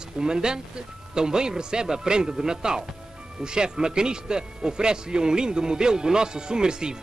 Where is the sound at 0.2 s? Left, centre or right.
Centre.